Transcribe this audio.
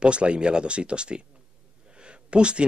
Posla imjela do sitosti. Pusti.